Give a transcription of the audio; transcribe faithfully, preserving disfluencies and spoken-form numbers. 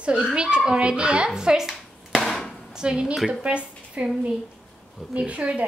So it reached already, yeah? First, so you need to press firmly. Okay. Make sure that.